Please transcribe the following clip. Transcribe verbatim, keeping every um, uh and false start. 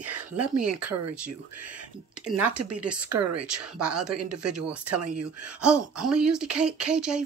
Let me encourage you not to be discouraged by other individuals telling you, oh, only use the K J.